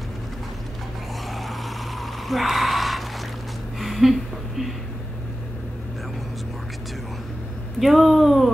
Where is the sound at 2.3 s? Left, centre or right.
Centre.